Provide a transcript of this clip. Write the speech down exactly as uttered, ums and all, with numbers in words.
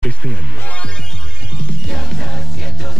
Este año.